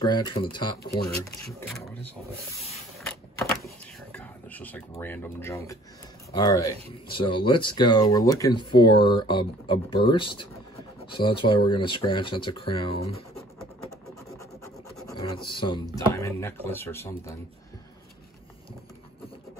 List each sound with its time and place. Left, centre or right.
0.0 s speech: centre
3.3 s power windows: centre
6.3 s speech: centre
15.3 s speech: centre